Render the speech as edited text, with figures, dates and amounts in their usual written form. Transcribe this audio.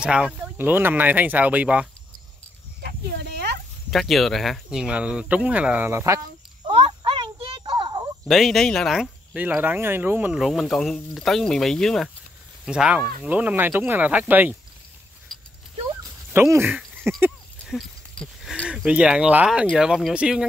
Sao? Lúa năm nay thấy sao Bi Bo? Cắt dừa rồi á. Cắt dừa rồi hả? Nhưng mà trúng hay là thất? Ủa, ở đằng kia có ủ. Đi lại đẳng. Đi lại đẳng, lúa mình ruộng mình còn tới mì mì dưới mà. Sao? Lúa năm nay trúng hay là thất Bi? Trúng. Trúng. Bị vàng lá giờ bông nhỏ xíu ngắn.